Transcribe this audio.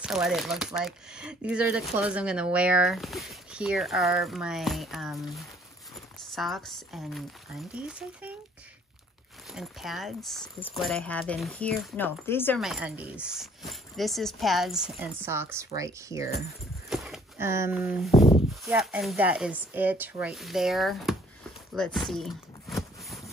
What it looks like. These are the clothes I'm gonna wear. Here are my socks and undies, I think, and pads is what I have in here. No, these are my undies. This is pads and socks right here. Yep, and that is it right there. Let's see.